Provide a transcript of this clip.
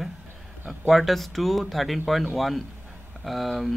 Quartus 2 13.1।